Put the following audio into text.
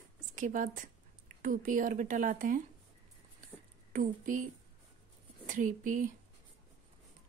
इसके बाद 2p orbital आते हैं, 2p, 3p।